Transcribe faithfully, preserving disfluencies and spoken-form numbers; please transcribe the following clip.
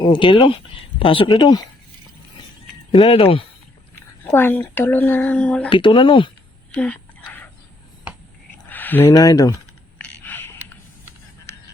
Okay dong. Pasok na dong. Ilan na dong? Kuan, tulo na lang wala. Pito na no. Hmm. Nine nine dong.